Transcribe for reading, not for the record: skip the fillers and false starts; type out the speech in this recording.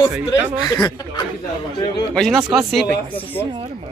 Isso aí tá louco. Imagina as costas aí, velho.